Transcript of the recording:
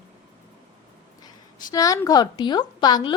স্নানঘরটিও bungalow.